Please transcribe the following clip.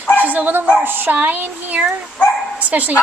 She's a little more shy in here, especially